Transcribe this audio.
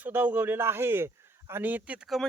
सुद्धा उगवलेला आहे आणि तितकं.